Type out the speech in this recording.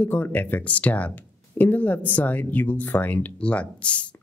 Click on FX tab. In the left side, you will find LUTs.